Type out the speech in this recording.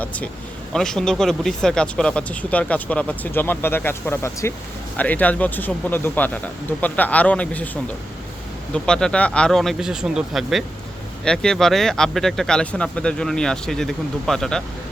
পাচ্ছি। অনেক সুন্দর করে বুটিক্সের কাজ করা পাচ্ছি, সুতার কাজ করা পাচ্ছি, জমাট বাঁধা কাজ করা পাচ্ছি। আর এটা আসবে হচ্ছে সম্পূর্ণ দোপাটাটা। দোপাটাটা আরও অনেক বেশি সুন্দর, দোপাটাটা আরও অনেক বেশি সুন্দর থাকবে। একেবারে আপডেট একটা কালেকশন আপনাদের জন্য নিয়ে আসছে। এই যে দেখুন দোপাটাটা।